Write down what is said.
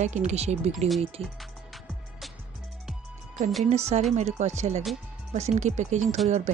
कि इनकी शेप बिगड़ी हुई थी। कंटेनर्स सारे मेरे को अच्छे लगे, बस इनकी पैकेजिंग थोड़ी और।